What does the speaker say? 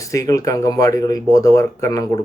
സ്ത്രീകൾക്ക് അംഗൻവാടികളിൽ ബോധവൽക്കരണം കൊടുക്കും.